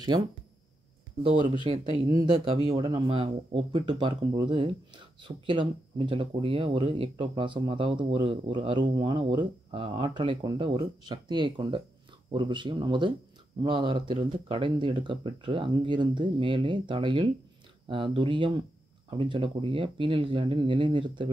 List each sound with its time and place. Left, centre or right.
1.2 s speech: right